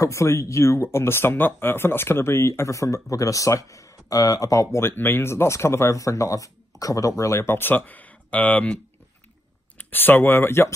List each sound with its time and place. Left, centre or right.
0.0 s speech: left
4.7 s speech: left
9.8 s speech: left